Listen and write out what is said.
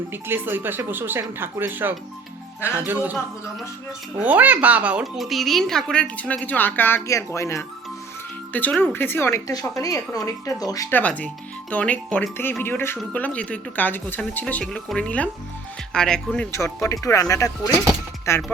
ডিকলেস ওই পাশে বসে বসে এখন ঠাকুরের সব সাজন। ওরে বাবা, ওর প্রতিদিন ঠাকুরের কিছু না কিছু আঁকা আঁকি আর গয়না। তো চলুন, উঠেছি অনেকটা সকালেই, এখন অনেকটা 10টা বাজে। তো অনেক পরের থেকেই ভিডিওটা শুরু করলাম, যেহেতু একটু কাজ গোছানো ছিল সেগুলো করে নিলাম। আর এখন ঝটপট একটু রান্নাটা করে তারপর।